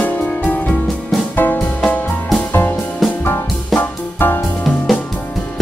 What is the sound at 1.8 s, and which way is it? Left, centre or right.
Music, left.